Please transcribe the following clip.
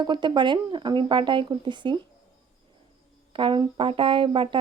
করতে পারেন, আমি পাটায় করতেছি, কারণ পাটায় বাটা।